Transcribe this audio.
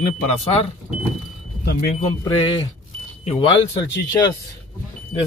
Para asar. También compré igual salchichas de